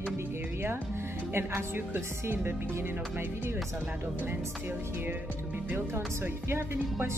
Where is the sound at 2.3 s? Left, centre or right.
Right.